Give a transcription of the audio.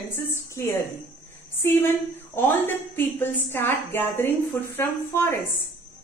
Clearly. See, when all the people start gathering food from forests.